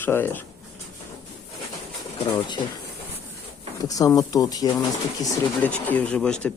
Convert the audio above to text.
Шаєш. Коротше. Так само тут є у нас такі сріблячки, вже бачите.